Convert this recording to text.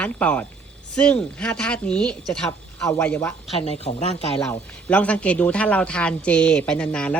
านปอด ซึ่ง5ธาตุนี้จะทำอวัยวะภายในของร่างกายเรา ลองสังเกตดูถ้าเราทานเจไปนานๆแล้ว